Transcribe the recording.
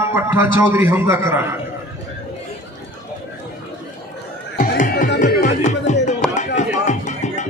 पट्ठा चौधरी हमदा कराना।